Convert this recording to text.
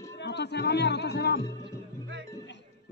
Rota sebam ya, rota sebam.